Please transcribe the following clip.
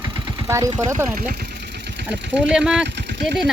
પારી ઉપર હતો ને એટલે. અને ફૂલ એમાં કેદી.